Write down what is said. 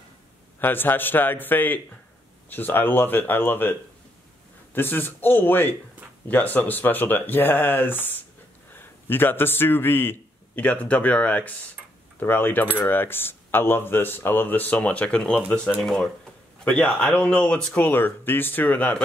Has hashtag fate. Just, I love it, I love it. This is, oh wait, you got something special to, yes! You got the Subi, you got the WRX, the Rally WRX. I love this so much. I couldn't love this anymore. But yeah, I don't know what's cooler, these two or that.